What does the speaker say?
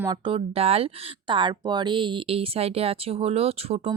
মটর ডাল, তারপরে এই সাইডে আছে হলো ছোট।